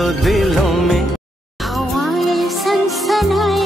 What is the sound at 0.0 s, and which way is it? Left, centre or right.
Music, centre.